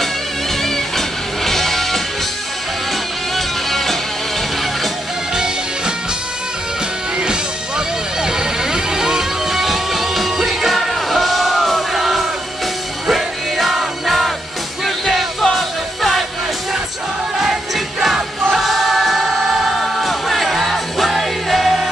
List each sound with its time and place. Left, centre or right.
0.6 s music: centre
3.3 s music: centre
5.3 s music: centre
7.2 s music: centre
17.4 s music: centre
18.5 s choir: centre